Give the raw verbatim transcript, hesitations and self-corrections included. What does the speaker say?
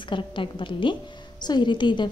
ಕರೆಕ್ಟಾಗಿ ಬರಲಿ. ಸೊ ಈ ರೀತಿ ಇದೆ.